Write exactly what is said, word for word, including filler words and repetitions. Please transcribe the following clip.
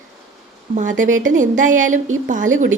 മാധവേട്ടൻ എന്തായാലും ഈ പാല് കുടി.